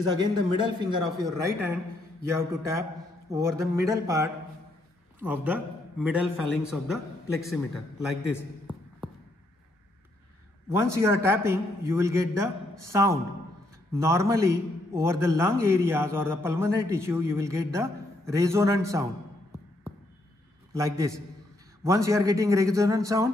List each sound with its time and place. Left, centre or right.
0.0 s a man's voice: centre
3.3 s a man's voice: centre
8.4 s a sound: centre
10.7 s a man's voice: centre
20.7 s a man's voice: centre